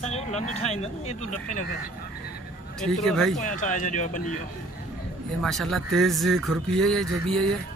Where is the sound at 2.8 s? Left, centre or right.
Centre.